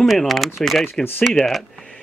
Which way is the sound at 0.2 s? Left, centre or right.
Centre.